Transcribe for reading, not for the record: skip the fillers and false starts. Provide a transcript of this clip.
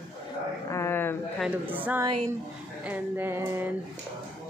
Kind of design, and then.